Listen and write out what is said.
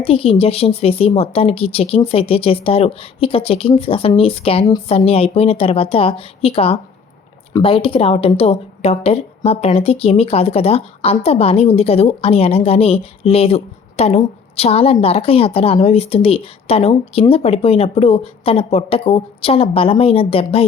ప్రణతికి injections వేసి మొత్తానికి checkings అయితే చేస్తారు. ఇక చెకింగ్స్ అన్ని స్కానింగ్స్ అన్నీ అయిపోయిన తర్వాత ఇక బయటికి రావటంతో డాక్టర్ మా ప్రణతికి ఏమీ కాదు కదా, అంతా బాగానే ఉంది కదూ అని అనగానే, లేదు, తను చాలా నరకయాతన అనుభవిస్తుంది. తను కింద పడిపోయినప్పుడు తన పొట్టకు చాలా బలమైన దెబ్బ.